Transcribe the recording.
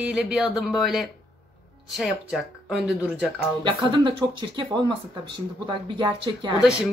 Bir adım böyle şey yapacak, önde duracak algısı. Ya kadın da çok çirkef olmasın tabii şimdi, bu da bir gerçek yani. O da şimdi.